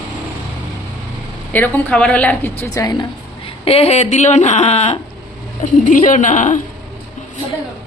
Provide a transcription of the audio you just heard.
এরকম খাবার হলে আর কিচ্ছু চাই না। এ হে, দিল না, দিল না।